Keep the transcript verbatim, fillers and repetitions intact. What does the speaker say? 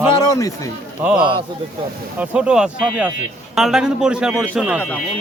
আরও নিচে। হ্যাঁ, আর ছোট আছে, সবই আছে। মালটা কিন্তু পরিষ্কার পরিচ্ছন্ন আছে।